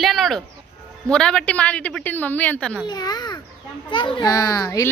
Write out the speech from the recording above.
ಇಲ್ಲೇ ನೋಡು, ಮೂರಾ ಬಟ್ಟಿ ಮಾಡಿ ಇಟ್ಬಿಟ್ಟಿನ ಮಮ್ಮಿ ಅಂತ ನಾನು. ಹಾಂ, ಇಲ್ಲ.